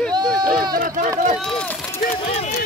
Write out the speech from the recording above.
Chalo, chalo, chalo, chalo.